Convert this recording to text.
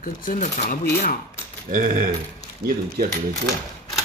跟真的长得不一样。嗯，你都接触的多。